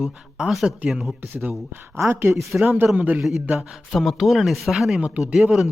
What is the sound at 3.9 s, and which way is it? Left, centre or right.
Speech, centre.